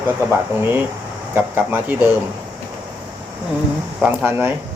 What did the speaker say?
กากบาทตรงนี้กลับมาที่เดิม ฟังทันไหม?